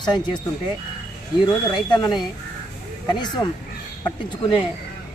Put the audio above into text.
వ్యవసాయం చేస్తుంటే ఈరోజు రైతన్నని కనీసం పట్టించుకునే